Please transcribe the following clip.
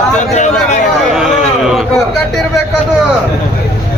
ಒಗ್ಗಟ್ಟಿರ್ಬೇಕದು.